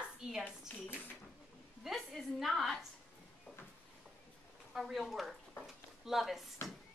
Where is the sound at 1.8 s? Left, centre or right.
Centre.